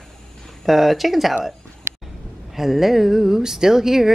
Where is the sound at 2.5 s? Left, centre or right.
Centre.